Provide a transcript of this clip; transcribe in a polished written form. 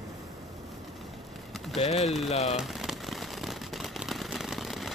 Bella.